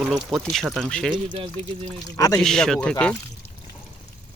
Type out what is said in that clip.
প্রতি শতাংশে 2500 থেকে।